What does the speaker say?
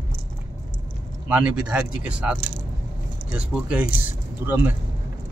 माननीय विधायक जी के साथ जशपुर के इस दुर्गम।